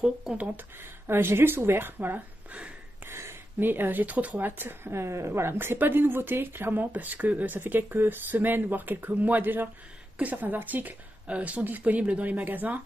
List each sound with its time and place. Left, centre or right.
0.0 s speech: centre
0.6 s speech: right
3.1 s speech: right